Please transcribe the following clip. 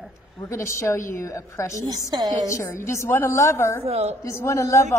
We're going to show you a precious picture. You just want to love her. So, just want to love.